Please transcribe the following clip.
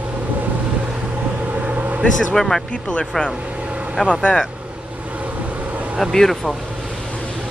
This is where my people are from. How about that? How beautiful.